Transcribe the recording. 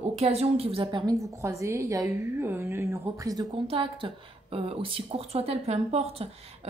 Occasion qui vous a permis de vous croiser, il y a eu une reprise de contact, aussi courte soit-elle, peu importe.